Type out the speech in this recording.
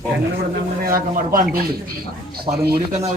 ഞങ്ങളിവിടെ നമ്മുടെ നേതാക്കന്മാർ പറഞ്ഞിട്ടുണ്ട്. അപ്പൊ അതും കൂടി ഒക്കെ.